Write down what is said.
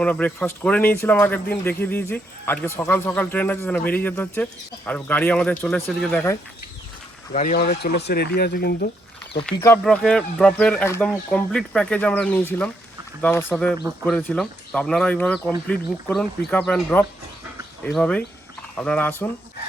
আমরা ব্রেকফাস্ট করে নিয়েছিলাম আগের দিন, দেখিয়ে দিয়েছি। আজকে সকাল সকাল ট্রেন আছে, সেখানে বেরিয়ে যেতে হচ্ছে। আর গাড়ি আমাদের চলে এসেছে, এদিকে দেখায়, গাড়ি আমাদের চলে এসেছে, রেডি আছে কিন্তু। তো পিক আপ ড্রপের একদম কমপ্লিট প্যাকেজ আমরা নিয়েছিলাম, দাদার সাথে বুক করেছিলাম। তো আপনারা এইভাবে কমপ্লিট বুক করুন, pick up and drop, এইভাবেই আপনারা আসুন।